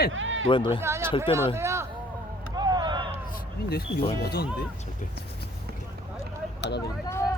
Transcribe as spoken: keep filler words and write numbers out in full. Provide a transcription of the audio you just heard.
No hand, no hand. 절대 no hand. 아니, 내 손 여기 맞았는데? 절대. 받아들인다.